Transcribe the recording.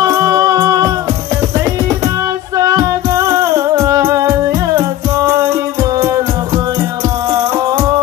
يا سيد السادات، يا صاحب الخيرات.